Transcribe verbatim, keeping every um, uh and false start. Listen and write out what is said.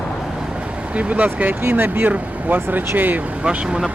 Скажіть, будь ласка, який набір у вас речей в вашому.